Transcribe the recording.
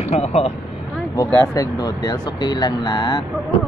Bugas kag noodles, okay lang na. Oo.